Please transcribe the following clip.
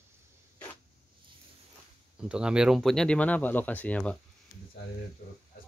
Untuk ngambil rumputnya di mana Pak lokasinya Pak? Dicari.